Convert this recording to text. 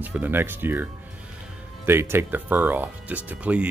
For the next year, they take the fur off just to please.